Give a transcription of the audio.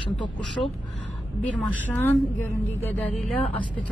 Toqquşub. Bir maşın göründüyü qədərilə asbest.